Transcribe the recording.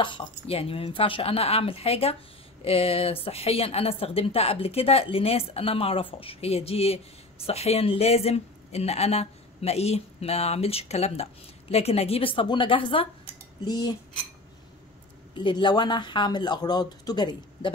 الصحة، يعني ما ينفعش أنا اعمل حاجة صحيا أنا استخدمتها قبل كده لناس أنا ما اعرفهاش، هي دي صحيا لازم ان أنا ما اعملش الكلام ده. لكن أجيب الصابونه جاهزة لو أنا هعمل اغراض تجارية ده.